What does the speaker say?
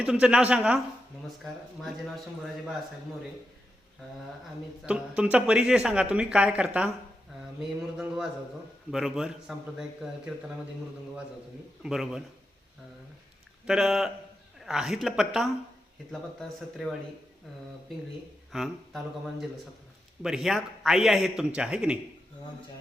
तुमचं नाव सांगा. नमस्कार, माझे नाव शंभूराजे बाळासाहेब मोरे. आम्ही तुमचा परिचय सांगा, तुम्ही काय करता? मी मृदंग वाजवतो. सांप्रदायिक कीर्तनामध्ये मृदंग वाजवतो मी. तर इथला पत्ता? इथला पत्ता सत्रेवाडी, पिंगळी, तालुका माण, जिल्हा सातारा. बरं, ह्या आई आहेत तुमच्या, आहे की नाही? हो, आमच्या.